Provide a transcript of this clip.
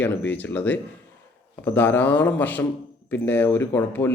ഉപയോഗിച്ചിട്ടുള്ളത്. അപ്പോൾ ധാരാളം വർഷം പിന്നെ ഒരു കുഴപ്പമില്ല.